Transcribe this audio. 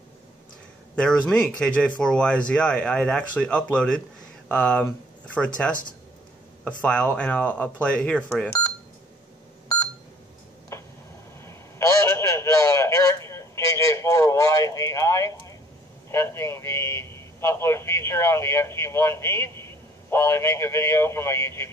There was me, KJ4YZI. I had actually uploaded for a test a file, and I'll play it here for you. Hello, this is Eric, KJ4YZI, testing the upload feature on the FT1D while I make a video for my YouTube